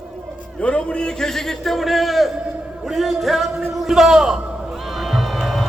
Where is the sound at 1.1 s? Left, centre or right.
Centre.